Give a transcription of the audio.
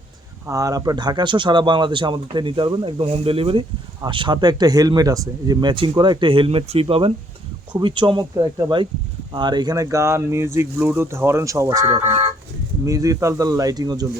আর আপনার ঢাকা সহ সারা বাংলাদেশে আমাদের থেকে নিতে পারবেন একদম হোম ডেলিভারি। আর সাথে একটা হেলমেট আছে, এই যে ম্যাচিং করা একটা হেলমেট ফ্রি পাবেন। খুবই চমৎকার একটা বাইক। আর এখানে গান, music, Bluetooth, horn সব আছে। দেখেন, মিউজিক তাল তাল লাইটিংও জ্বলবে।